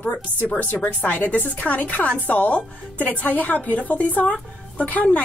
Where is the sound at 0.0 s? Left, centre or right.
Left.